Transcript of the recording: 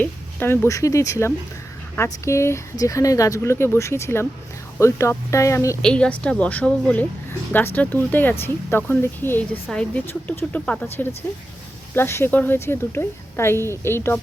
তো আমি বসিয়ে দিয়েছিলাম। আজকে যেখানে গাছগুলোকে বসিয়েছিলাম ওই টবটায় আমি এই গাছটা বসাবো বলে গাছটা তুলতে গেছি, তখন দেখি এই যে সাইড দিয়ে ছোট্ট ছোট্ট পাতা ছেড়েছে, প্লাস শেকড় হয়েছে দুটোই। তাই এই টব।